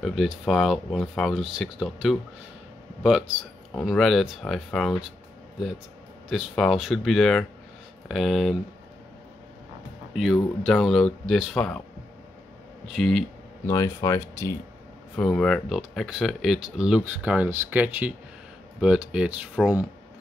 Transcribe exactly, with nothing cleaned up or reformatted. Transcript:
Update file one thousand six point two. But on Reddit I found that this file should be there, and you download this file, G nine five T firmware dot exe. It looks kinda sketchy, but it's from